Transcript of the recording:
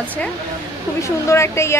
আছে, খুবই সুন্দর একটা।